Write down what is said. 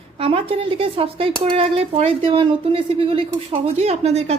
আমার চ্যানেলটিকে সাবস্ক্রাইব করে রাখলে পরের দেওয়া নতুন রেসিপিগুলি খুব সহজেই আপনাদের কাছে।